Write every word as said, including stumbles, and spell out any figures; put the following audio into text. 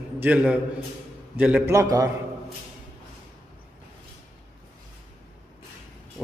ديال ديال les placards.